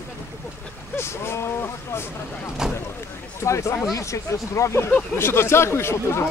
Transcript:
Саме гірше в крові. Ну що, до церкви йшов ти вже?